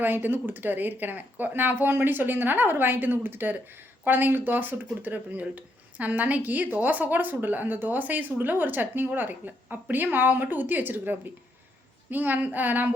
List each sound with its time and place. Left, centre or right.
0.0 s speech: right